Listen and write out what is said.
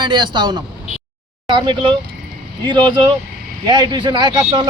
చేస్తా ఉన్నాం. కార్మికులు ఈరోజు ఏఐటీసీ నాయకత్వంలో.